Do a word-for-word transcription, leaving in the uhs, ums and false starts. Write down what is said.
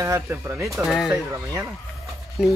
Tempranito, a las seis de la mañana.